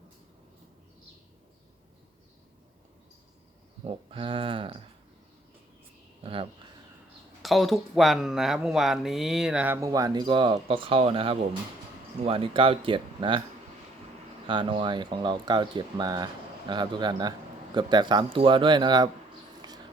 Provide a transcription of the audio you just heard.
65นะครับ เข้าทุกวันนะครับ เมื่อวานนี้นะครับ เมื่อวานนี้ก็เข้านะครับผม เมื่อวานนี้ 97 นะ ฮานอยของเรา 97 มานะครับ ทุกท่านนะ เกือบแตก 3 ตัวด้วยนะครับ